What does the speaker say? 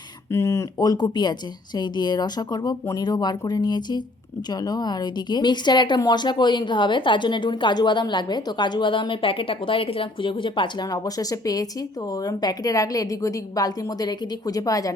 ওলকপি আছে, সেই দিয়ে রসা করব। পনিরও বার করে নিয়েছি, চলো। আর ওইদিকে মিক্সচারে একটা মশলা করে নিতে হবে, তার জন্য একটু কাজু বাদাম লাগবে। তো কাজু বাদামের প্যাকেটটা কোথায় রেখেছিলাম খুঁজে খুঁজে পাচ্ছিলাম না, অবশেষে পেয়েছি। তো ওরকম প্যাকেটে রাখলে এদিক ওদিক বালতির মধ্যে রেখে দিই, খুঁজে পাওয়া যায়।